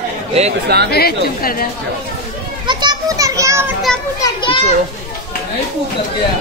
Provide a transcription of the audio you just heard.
ए किसान, चुप कर जा। बच्चा उतर गया, बच्चा उतर गया। नहीं उतर गया।